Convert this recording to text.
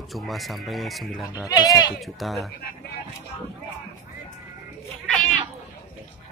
Cuma sampai 901 juta.